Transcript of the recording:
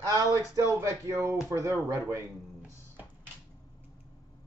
Alex Delvecchio for the Red Wings.